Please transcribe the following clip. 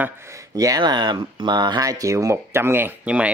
Giá là mà 2.100.000, nhưng mà.